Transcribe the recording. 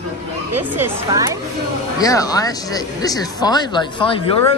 This is 5? Yeah, I actually said, this is 5, like €5.